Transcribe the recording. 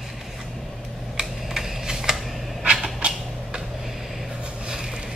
(no speech)